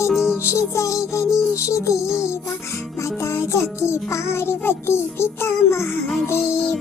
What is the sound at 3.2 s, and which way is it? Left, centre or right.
Music, left.